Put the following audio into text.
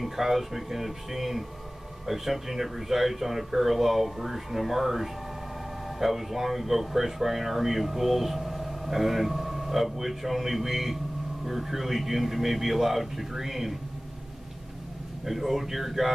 Cosmic and obscene, like something that resides on a parallel version of Mars that was long ago crushed by an army of ghouls, and of which only we who are truly doomed may be allowed to dream. And oh dear God,